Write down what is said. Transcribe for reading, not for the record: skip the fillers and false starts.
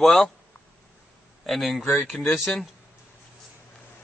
Well and in great condition.